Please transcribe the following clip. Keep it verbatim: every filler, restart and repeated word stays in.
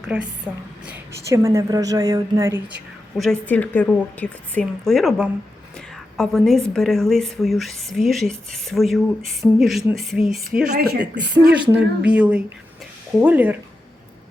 Краса. Ще мене вражає одна річ. Уже стільки років цим виробам, а вони зберегли свою ж свіжість, свою сніж... свій свіж... сніжно-білий колір.